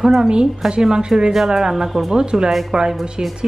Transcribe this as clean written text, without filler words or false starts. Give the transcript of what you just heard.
এখন আমি খাসির মাংসের রেজালা রান্না করব। চুলায় কড়াই বসিয়েছি,